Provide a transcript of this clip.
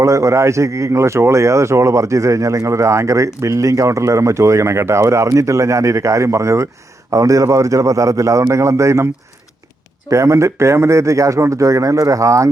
ഒരാഴ്ചയ്ക്ക് നിങ്ങൾ ഷോൾ, ഏത് ഷോൾ പർച്ചേസ് കഴിഞ്ഞാൽ നിങ്ങളൊരു ആങ്കർ ബില്ലിംഗ് കൗണ്ടറിൽ വരുമ്പോൾ ചോദിക്കണം കേട്ടോ. അവരറിഞ്ഞിട്ടില്ല ഞാൻ ഈ ഒരു കാര്യം പറഞ്ഞത്. അതുകൊണ്ട് ചിലപ്പോൾ അവർ തരത്തില്ല. അതുകൊണ്ട് നിങ്ങൾ എന്ത് ചെയ്യണം, പേയ്മെൻറ്റ് ചെയ്തിട്ട് ക്യാഷ് കൊണ്ട് ചോദിക്കണമെങ്കിൽ ഒരു.